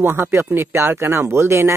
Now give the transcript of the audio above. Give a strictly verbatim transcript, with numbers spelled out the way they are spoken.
वहाँ पे अपने प्यार का नाम बोल देना।